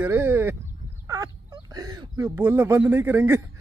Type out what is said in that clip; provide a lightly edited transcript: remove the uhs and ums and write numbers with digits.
अरे बोलना बंद नहीं करेंगे।